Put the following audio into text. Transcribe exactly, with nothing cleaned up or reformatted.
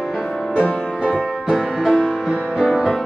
(no speech)